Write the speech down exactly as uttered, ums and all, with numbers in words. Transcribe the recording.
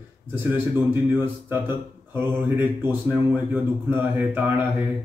जसे जसे दोन तीन दिवस जातात, हळूहळू हेडेक टोचण्यामुळे किंवा दुखणं आहे, ताण आहे.